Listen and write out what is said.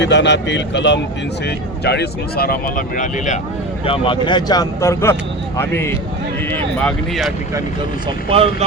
संविधानातील कलम 340 नुसार आम्हाला मिळालेल्या त्या मागण्याच्या अंतर्गत आम्ही ही मागणी या ठिकाणी करून संपूर्ण.